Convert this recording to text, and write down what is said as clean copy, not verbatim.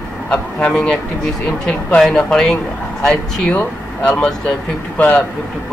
Upcoming activities, Intel coin offering ICO almost 50.